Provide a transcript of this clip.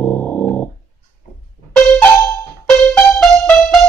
(no speech)